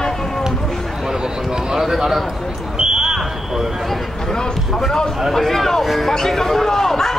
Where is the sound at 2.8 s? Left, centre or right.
Right.